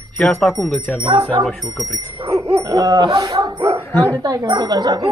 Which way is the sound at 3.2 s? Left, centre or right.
Right.